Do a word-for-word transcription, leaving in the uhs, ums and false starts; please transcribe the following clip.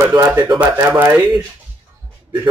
Eduardo tentou bater, mas deixou.